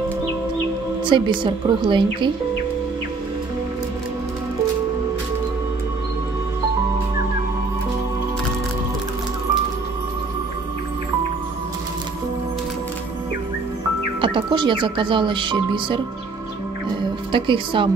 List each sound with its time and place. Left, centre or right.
1.0 s speech: centre
14.2 s speech: centre
17.3 s speech: centre